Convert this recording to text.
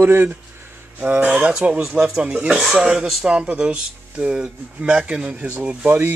That's what was left on the inside of the Stompa. The mech and his little buddy.